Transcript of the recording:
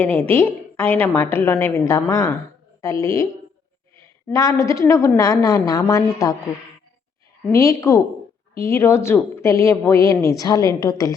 అనేది ఆయన మాటల్లోనే విందామా? తల్లి, నా నుదుటిన ఉన్న నా నామాన్ని తాకు. నీకు ఈరోజు తెలియబోయే నిజాలేంటో తెలుసు.